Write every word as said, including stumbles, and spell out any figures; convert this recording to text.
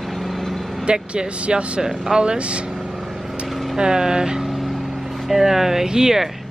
Dekjes, jassen, alles. Uh, en uh, hier.